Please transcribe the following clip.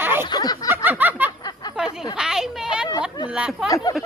ข่อยสิขายแม่นหมดนั่นล่ะ